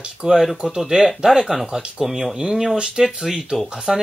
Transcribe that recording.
き加えることで、誰かの書き込みを引用してツイートを重ね